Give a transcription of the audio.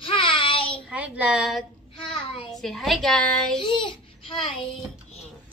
Hi. Hi, vlog. Hi. Say hi, guys. Hi.